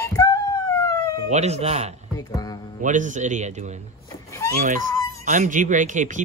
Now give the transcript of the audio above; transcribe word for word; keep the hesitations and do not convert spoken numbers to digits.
What is that? Hey guys. What is this idiot doing? Anyways, I'm G B A K P.